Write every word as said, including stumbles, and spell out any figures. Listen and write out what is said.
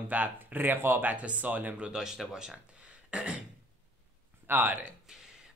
و رقابت سالم رو داشته باشن. آره.